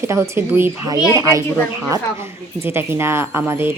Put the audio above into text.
সেটা হচ্ছে দুই ভাইয়ের আইবুড়ো ভাত, যেটা কিনা আমাদের।